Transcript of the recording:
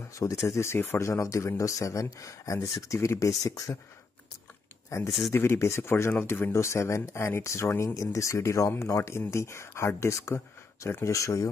So this is the safe version of the Windows 7, and this is the very basics, and this is the very basic version of the Windows 7, and it's running in the CD-ROM, not in the hard disk. So let me just show you.